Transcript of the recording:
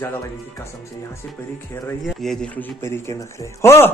ज्यादा लगी थी कसम से। यहाँ से परी खेल रही है, ये देख लो जी परी के नखरे। हो।